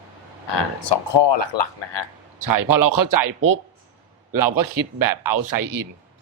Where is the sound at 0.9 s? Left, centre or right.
Left.